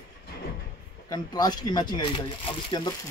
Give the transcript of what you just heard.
Contrast की matching आएगी sir. अब इसके अंदर।